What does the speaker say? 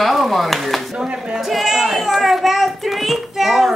Monitors. Today you are about 3,000.